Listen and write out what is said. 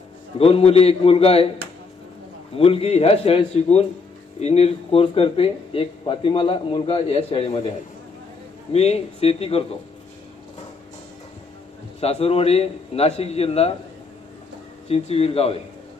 दोन मुली, एक मुलगा आहे. मुलगी ह्या शाळेत शिकून इंजिनिअरिंग कोर्स करते. एक फातिमाला, मुलगा या शाळेमध्ये आहे. मी शेती करतो. सासरवाडी नाशिक जिल्हा, चिंचवीर गाव आहे.